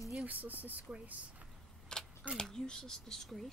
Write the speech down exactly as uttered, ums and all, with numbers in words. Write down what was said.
Useless disgrace. I'm a useless disgrace.